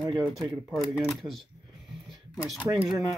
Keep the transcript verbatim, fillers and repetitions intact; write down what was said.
I gotta take it apart again because my springs are not.